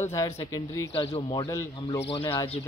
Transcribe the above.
Higher secondary का जो model हम लोगों ने आज।